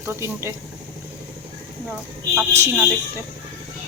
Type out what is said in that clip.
দুটো তিনটে, পাচ্ছি না দেখতে।